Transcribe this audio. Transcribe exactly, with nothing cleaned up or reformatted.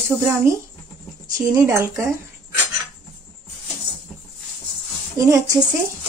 सौ ग्राम ही चीनी डालकर इन्हें अच्छे से।